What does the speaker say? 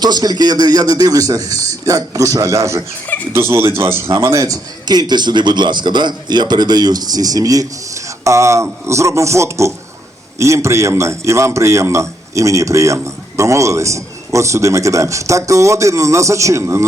То скільки я не дивлюся, як душа ляже, дозволить ваш гаманець. Киньте сюди, будь ласка, да? Я передаю цій сім'ї. А зробимо фотку. Їм приємно, і вам приємно, і мені приємно. Домовились? От сюди ми кидаємо. Так один на зачин.